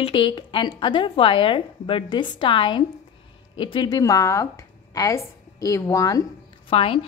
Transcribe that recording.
We'll take another wire, but this time it will be marked as A1. Fine.